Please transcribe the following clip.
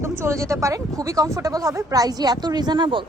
একদম চলে যেতে পারেন, খুবই কমফোর্টেবল হবে, প্রাইসই এত রিজনেবল।